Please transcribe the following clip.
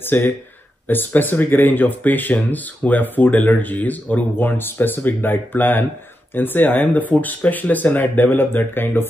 Say a specific range of patients who have food allergies or who want specific diet plan, and say I am the food specialist and I develop that kind of